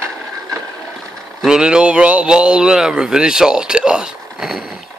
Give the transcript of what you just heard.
Running over all balls and everything, he sort it, lad.